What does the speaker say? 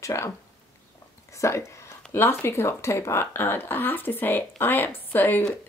So last week of October, and I have to say I am so